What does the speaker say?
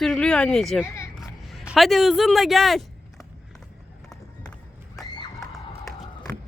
Sürülüyor anneciğim. Hadi hızınla gel.